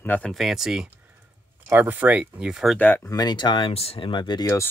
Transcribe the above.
Nothing fancy. Harbor Freight, you've heard that many times in my videos.